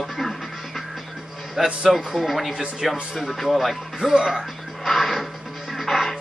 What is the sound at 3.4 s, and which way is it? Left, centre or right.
Speech, centre.